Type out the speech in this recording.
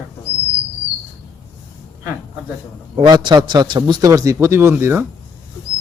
হ্যাঁ, আর যাইতে হবে না। ও আচ্ছা আচ্ছা আচ্ছা, বুঝতে পারছি, প্রতিবন্ধী না?